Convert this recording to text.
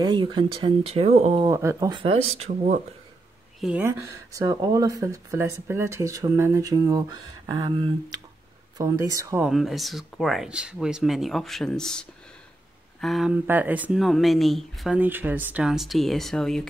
You can turn to or an office to work here. So all of the flexibility to managing your from this home is great with many options. But it's not many furnitures downstairs, so you